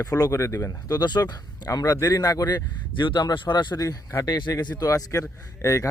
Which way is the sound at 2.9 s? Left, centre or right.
Left.